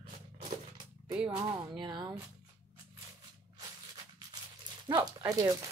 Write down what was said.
Be wrong, you know? Nope, I do.